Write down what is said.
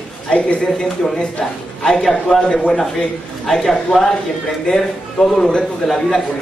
Hay que ser gente honesta, hay que actuar de buena fe, hay que actuar y emprender todos los retos de la vida con